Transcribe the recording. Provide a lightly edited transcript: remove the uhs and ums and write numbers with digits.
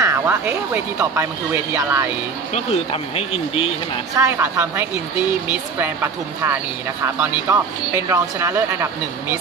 หาว่า เอ๊ะ เวทีต่อไปมันคือเวทีอะไร ก็คือทำให้อินดี้ใช่ไหม ใช่ค่ะทำให้อินดี้มิสแกรนด์ปทุมธานีนะคะ ตอนนี้ก็เป็นรองชนะเลิศอันดับ1มิส